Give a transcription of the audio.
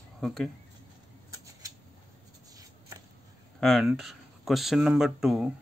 Okay, and question number 2.